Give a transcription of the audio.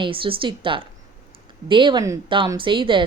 சிருஷ்டித்தார். தேவன் தாம் செய்த.